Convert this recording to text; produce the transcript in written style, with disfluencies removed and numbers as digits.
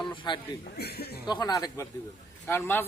60 দিন, তখন আরেকবার দিবেন। কারণ মাঝে।